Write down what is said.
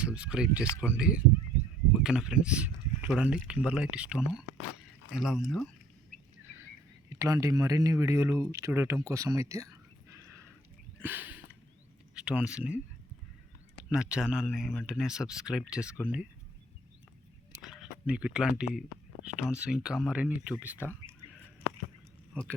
Subscribe చేసుకోండి. ఓకేనా friends? చూడండి కింబర్లైట్ స్టోను ఎలా ఉందో. ఇట్లాంటి మరిన్ని వీడియోలు చూడటం కోసం అయితే స్టోన్స్ని నా ఛానల్ని వెంటనే సబ్స్క్రైబ్ చేసుకోండి. మీకు ఇట్లాంటి స్టోన్స్ ఇంకా మరిన్ని చూపిస్తా. ఓకే.